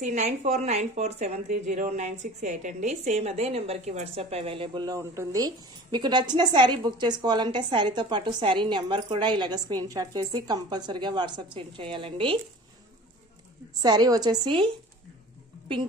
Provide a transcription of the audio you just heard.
9494730968 అండి. సేమ్ అదే నెంబర్కి వాట్సాప్ అవైలబుల్లో ఉంటుంది. మీకు నచ్చిన శారీ బుక్ చేసుకోవాలంటే శారీతో పాటు శారీ నెంబర్ కూడా ఇలాగ స్క్రీన్ షాట్ చేసి కంపల్సరీగా వాట్సాప్ సెండ్ చేయాలండి. శారీ వచ్చేసి పింక్.